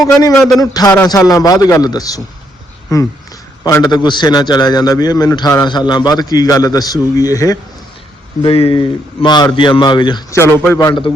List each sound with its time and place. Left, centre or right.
0.2 s a man's voice: centre